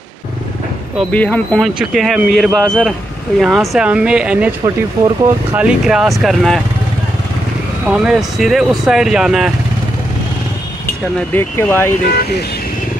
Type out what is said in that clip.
तो अभी हम पहुंच चुके हैं मीर बाज़ार। तो यहाँ से हमें NH 44 को खाली क्रॉस करना है, तो हमें सीधे उस साइड जाना है। करना है, देख के भाई देख के।